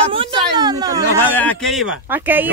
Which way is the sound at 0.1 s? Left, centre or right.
Centre.